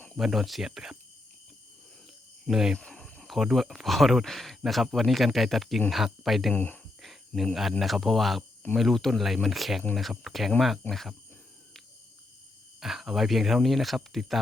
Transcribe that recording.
บ้านดอนเสียดครับ เหนื่อยพอด้วย พอด้วยนะครับ วันนี้กรรไกรตัดกิ่งหักไปหนึ่งอันนะครับ เพราะว่าไม่รู้ต้นอะไรมันแข็งนะครับ แข็งมากนะครับ เอาไว้เพียงเท่านี้นะครับ ติดตาม